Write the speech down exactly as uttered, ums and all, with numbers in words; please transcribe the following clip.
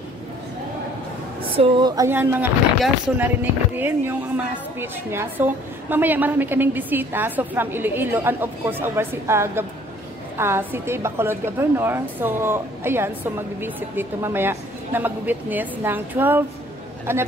So, ayan mga amiga, so narinig nyo rin yung mga speech niya. So, mamaya marami kaming bisita. So, from Iloilo and of course our uh, uh, City Bacolod Governor. So, ayan, so magbi-visit dito mamaya na magbi-witness ng twelve.